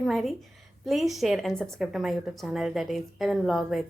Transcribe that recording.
ಮಾಡಿ. Please share and subscribe to my YouTube channel, that is Even Vlog with.